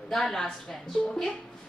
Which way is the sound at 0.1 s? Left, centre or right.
Centre.